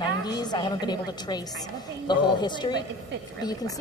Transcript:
90s. I haven't been able to trace the whole history, but you can see.